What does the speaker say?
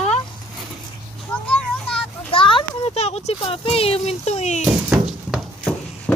Huwag na ako doon. Natakot si Papa eh. Huminto eh.